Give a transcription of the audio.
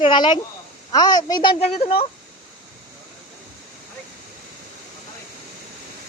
Galing? Ah, may daan kasi ito, no?